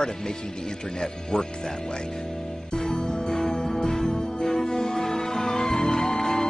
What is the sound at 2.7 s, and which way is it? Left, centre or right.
Music, centre.